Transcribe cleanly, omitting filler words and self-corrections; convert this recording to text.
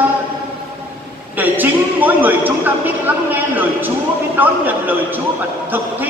Để chính mỗi người chúng ta biết lắng nghe lời Chúa, biết đón nhận lời Chúa và thực thi.